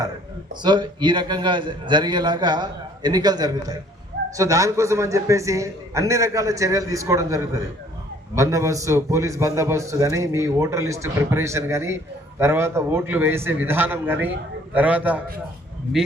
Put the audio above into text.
So ఈ రకంగా జరిగేలాగా ఎన్నికలు జరుగుతాయి. సో దానికోసం అని చెప్పేసి అన్ని రకాల చర్యలు తీసుకోవడం జరుగుతుంది. బందోబస్తు, పోలీస్ బందోబస్తు కానీ, మీ voter list preparation కానీ, తర్వాత ఓట్లు వేసే విధానం కానీ, తర్వాత మీ